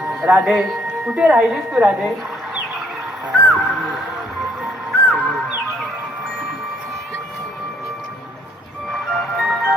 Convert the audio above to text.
राधे, कुठे राहिलीस तू राधे?